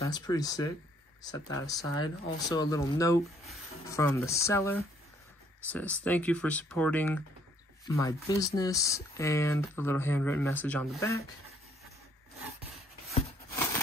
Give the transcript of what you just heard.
That's pretty sick. Set that aside. Also a little note from the seller. It says, thank you for supporting my business, and a little handwritten message on the back.